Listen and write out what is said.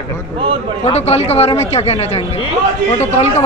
Protocol के बारे में क्या कहना चाहेंगे? प्रोटोकॉल के।